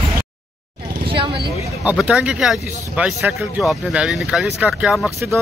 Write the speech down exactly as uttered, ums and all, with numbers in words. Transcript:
श्याम अली। आप बताएंगे कि आज इस बाईसाइकिल जो आपने रैली निकाली, इसका क्या मकसद?